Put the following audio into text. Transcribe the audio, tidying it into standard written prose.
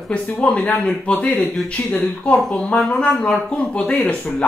Questi uomini hanno il potere di uccidere il corpo, ma non hanno alcun potere sull'anima.